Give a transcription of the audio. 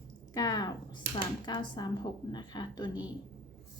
9 3936 นะคะ ตัวนี้